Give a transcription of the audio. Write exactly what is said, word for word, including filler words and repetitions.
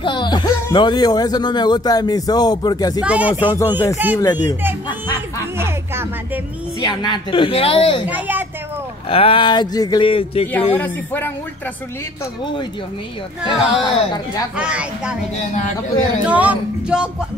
No, dijo, eso no me gusta de mis ojos porque así como son, son sensibles, dijo. De mí, dije, cama, de mí. Sí, andate. Mira, ve. Cállate vos. Ay, chiclín, chiclín. Y ahora si fueran ultra azulitos, uy, Dios mío. No. Te dan paro cardíaco. Ay, cabrón. No tiene nada que ver. No, yo.